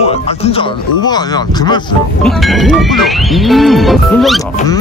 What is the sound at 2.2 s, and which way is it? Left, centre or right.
Speech, centre.